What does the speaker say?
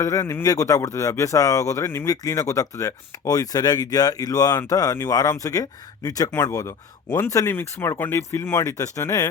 ನಿಮಗೆ ಗೊತ್ತಾಗ್ಬಿಡ್ತದೆ. ಅಭ್ಯಾಸ ಆಗೋದ್ರೆ ನಿಮಗೆ ಕ್ಲೀನಾಗಿ ಗೊತ್ತಾಗ್ತದೆ, ಓ ಇದು ಸರಿಯಾಗಿದೆಯಾ ಇಲ್ವಾ ಅಂತ ನೀವು ಆರಾಮ್ಸೆಗೆ ನೀವು ಚೆಕ್ ಮಾಡ್ಬೋದು. ಒಂದ್ಸಲಿ ಮಿಕ್ಸ್ ಮಾಡ್ಕೊಂಡು ಫಿಲ್ ಮಾಡಿದ ತಕ್ಷಣವೇ.